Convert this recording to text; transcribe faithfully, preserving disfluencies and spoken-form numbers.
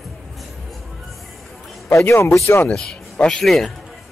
Пойдем, бусеныш, пошли.